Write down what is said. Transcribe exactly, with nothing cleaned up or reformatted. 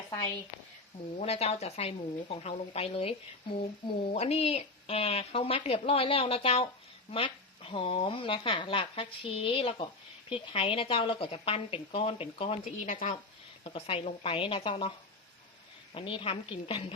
ใส่หมูนะเจ้าจะใส่หมูของเฮาลงไปเลย หมูหมูอันนี้อ่าเขามักเรียบร้อยแล้วนะเจ้ามักหอมนะคะรากผักชีแล้วก็พริกไทยนะเจ้าแล้วก็จะปั้นเป็นก้อนเป็นก้อนจะอีนะเจ้า แล้วก็ใส่ลงไปนะเจ้าเนาะ วันนี้ทำกินกัน